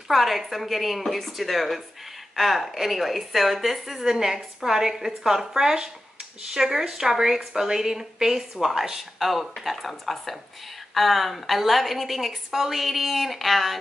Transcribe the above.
Products, I'm getting used to those. Anyway, so this is the next product. It's called Fresh Sugar Strawberry Exfoliating Face Wash. Oh, that sounds awesome. I love anything exfoliating, and